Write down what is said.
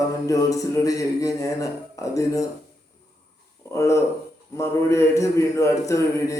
Comment ബോക്സിലൂടെ ചോദിക്കുക. ഞാൻ അതിന് ഉള്ള മറുപടിയായിട്ട് വീണ്ടും അടുത്ത വീഡിയോ.